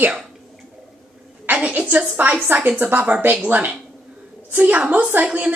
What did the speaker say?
Here. And it's just 5 seconds above our big limit. So yeah, most likely in the